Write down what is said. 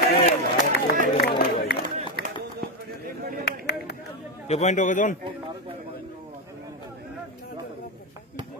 ये पॉइंट हो गए दोनों।